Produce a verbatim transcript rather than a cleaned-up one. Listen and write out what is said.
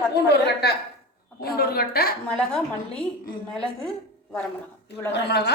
பூண்டு ஒரு கட்டை, பூண்டு ஒரு கட்டை, மிளகா, மல்லி, மிளகு, வரமிளகா, இவ்வளோ. மிளகா.